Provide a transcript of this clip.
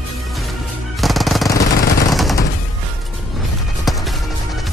(no speech)